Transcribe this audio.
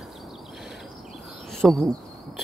Something.